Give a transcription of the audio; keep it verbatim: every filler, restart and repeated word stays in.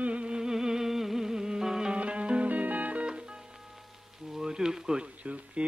ഒരു കൊച്ചു.